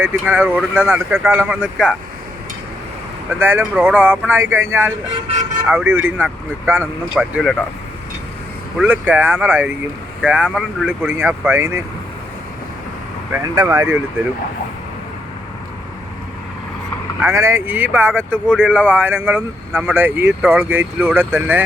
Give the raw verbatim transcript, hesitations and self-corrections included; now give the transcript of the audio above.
ഇങ്ങനെ റോഡിന്റെ നടുക്കൊക്കെ നമ്മൾ നിൽക്കുക. എന്തായാലും റോഡ് ഓപ്പൺ ആയി കഴിഞ്ഞാൽ അവിടെ ഇവിടെ നിൽക്കാനൊന്നും പറ്റില്ല കേട്ടോ. ഫുള്ള് ക്യാമറ ആയിരിക്കും. ക്യാമറന്റെ ഉള്ളിൽ കുടുങ്ങിയ ഫൈന് വേണ്ട മാതിരി ഒരു തരും. അങ്ങനെ ഈ ഭാഗത്ത് കൂടിയുള്ള വാഹനങ്ങളും നമ്മുടെ ഈ ടോൾ ഗേറ്റിലൂടെ തന്നെ.